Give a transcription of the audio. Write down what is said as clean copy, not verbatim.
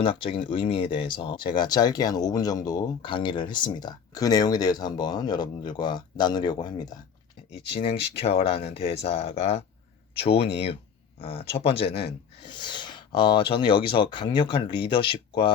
문학적인 의미에 대해서 제가 짧게 한 5분 정도 강의를 했습니다. 그 내용에 대해서 한번 여러분들과 나누려고 합니다. 이 진행시켜라는 대사가 좋은 이유. 첫 번째는 저는 여기서 강력한 리더십과